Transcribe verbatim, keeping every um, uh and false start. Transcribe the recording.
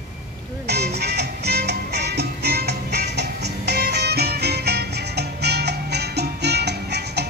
Really?